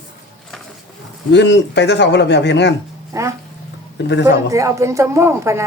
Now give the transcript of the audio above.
มื้ออื่นไปแต่เช้าบ่ล่ะแม่ไปเฮ็ดงาน นะ ขึ้นไปแต่เช้าบ่ เพิ่นสิเอาเป็นชั่วโมงพะนะ